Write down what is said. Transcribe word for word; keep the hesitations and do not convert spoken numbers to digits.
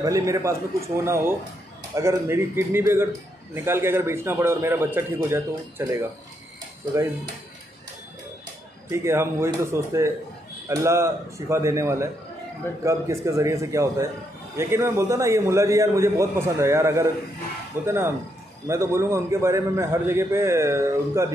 भले मेरे पास में कुछ हो ना हो, अगर मेरी किडनी भी अगर निकाल के अगर बेचना पड़े और मेरा बच्चा ठीक हो जाए तो चलेगा। तो गाइस ठीक है, हम वही तो सोचते हैं, अल्लाह शिफा देने वाला है, कब किसके ज़रिए से क्या होता है। लेकिन मैं बोलता ना, ये मुल्ला जी यार मुझे बहुत पसंद है यार। अगर बोलते ना, मैं तो बोलूँगा उनके बारे में, मैं हर जगह पे उनका।